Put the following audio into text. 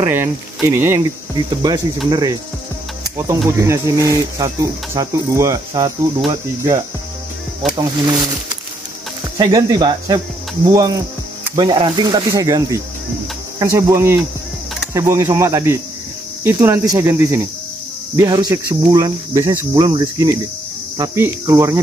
Keren, ininya yang ditebasi sebenarnya. Potong pucuknya sini 1 1 2 1 2 3. Potong sini. Saya ganti, Pak. Saya buang banyak ranting tapi saya ganti. Kan saya buangi semua tadi. Itu nanti saya ganti sini. Dia harus sebulan, biasanya sebulan udah segini deh. Tapi keluarnya.